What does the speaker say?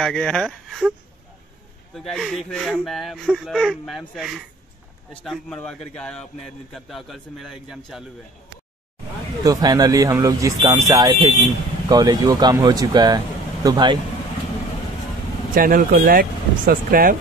आ गया है। तो गाइस देख रहे हैं, मैं मतलब मैम से अभी स्टम्प मरवा करके आया हूँ अपने एडमिट करता हूँ। कल से मेरा एग्जाम चालू है। तो फाइनली हम लोग जिस काम से आए थे कॉलेज वो काम हो चुका है। तो भाई चैनल को लाइक सब्सक्राइब।